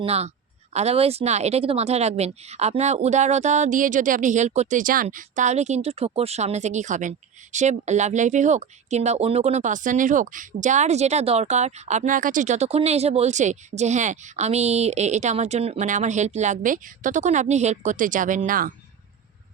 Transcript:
না, আদারওয়াইজ না। এটা কিন্তু মাথায় রাখবেন। আপনার উদারতা দিয়ে যদি আপনি হেল্প করতে যান, তাহলে কিন্তু ঠোক্কর সামনে থেকেই খাবেন। সে লাভ লাইফে হোক কিংবা অন্য কোনো পার্সনের হোক, যার যেটা দরকার আপনার কাছে যতক্ষণ না এসে বলছে যে হ্যাঁ, আমি এটা আমার জন্য, মানে আমার হেল্প লাগবে, ততক্ষণ আপনি হেল্প করতে যাবেন না।